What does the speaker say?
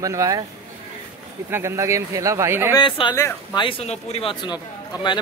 बनवाया, इतना गंदा गेम खेला भाई ने। अबे साले भाई सुनो, पूरी बात सुनो। अब मैंने।